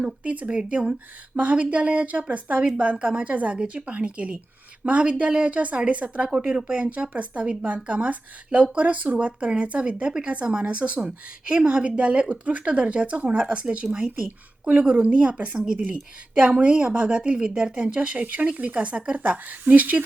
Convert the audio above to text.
नुकतीच भेट देऊन महाविद्यालयाच्या प्रस्तावित बांधकामाच्या जागेची पाहणी केली. महाविद्यालयाच्या 17.5 कोटी रुपयांच्या प्रस्तावित बांधकामास लवकरच सुरुवात करण्याचा विद्यापीठाचा मानस असून हे महाविद्यालय उत्कृष्ट दर्जाचं होणार असल्याची माहिती कुलगुरूंनी याप्रसंगी दिली. त्यामुळे या भागातील विद्यार्थ्यांच्या शैक्षणिक विकासाकरता निश्चित.